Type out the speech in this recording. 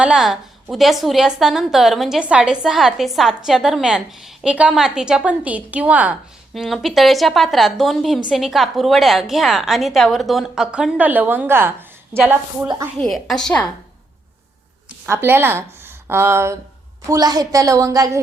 मला उद्या सूर्यास्तानंतर म्हणजे 6:30 ते 7च्या दरम्यान एका मातीच्या पंतीत किंवा पितळेच्या पात्रात 2 भीमसेनी कापूरवड्या घ्या आणि त्यावर 2 अखंड लवंगा, ज्याला फूल आहे अशा आपल्याला फूल आहेत त्या लवंगा.